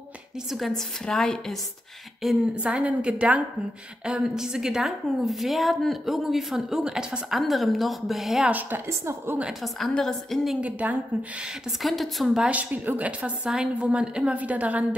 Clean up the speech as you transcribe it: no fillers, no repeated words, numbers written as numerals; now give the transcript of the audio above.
Nicht so ganz frei ist in seinen Gedanken. Diese Gedanken werden irgendwie von irgendetwas anderem noch beherrscht. Da ist noch irgendetwas anderes in den Gedanken. Das könnte zum Beispiel irgendetwas sein, wo man immer wieder daran